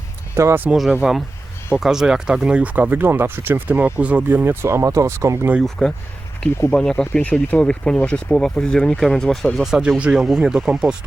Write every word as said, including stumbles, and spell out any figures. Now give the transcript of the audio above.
Teraz może Wam pokażę, jak ta gnojówka wygląda, przy czym w tym roku zrobiłem nieco amatorską gnojówkę w kilku baniakach pięciolitrowych, ponieważ jest połowa października, więc w zasadzie użyję ją głównie do kompostu.